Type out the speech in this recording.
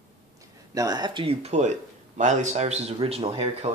Now after you put Miley Cyrus's original hair color